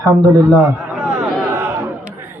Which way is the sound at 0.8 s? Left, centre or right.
Centre.